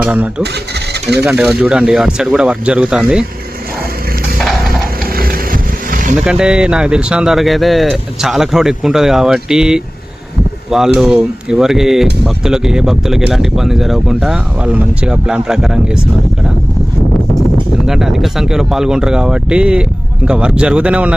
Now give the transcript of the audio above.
అన్నట్టు. ఎందుకంటే చూడండి, అటు సైడ్ కూడా వర్క్ జరుగుతుంది. ఎందుకంటే నాకు తెలిసినంత వరకు అయితే చాలా క్రౌడ్ ఎక్కువ ఉంటుంది కాబట్టి వాళ్ళు ఎవరికి భక్తులకి, ఏ భక్తులకి ఎలాంటి ఇబ్బంది జరగకుండా వాళ్ళు మంచిగా ప్లాన్ ప్రకారం చేస్తున్నారు ఇక్కడ. ఎందుకంటే అధిక సంఖ్యలో పాల్గొంటారు కాబట్టి ఇంకా వర్క్ జరుగుతూనే ఉన్నది.